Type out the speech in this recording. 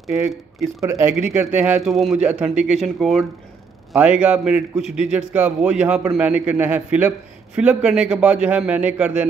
इस पर एग्री करते हैं तो वो मुझे ऑथेंटिकेशन कोड आएगा मेरे कुछ डिजिट्स का, वो यहाँ पर मैंने करना है fill up. Fill up करने के बाद जो है मैंने कर देना।